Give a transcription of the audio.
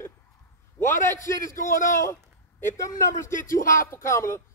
While that shit is going on, if them numbers get too high for Kamala,